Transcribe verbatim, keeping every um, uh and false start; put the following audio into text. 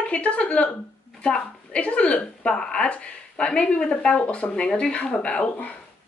It doesn't look that, it doesn't look bad. Like maybe with a belt or something. I do have a belt.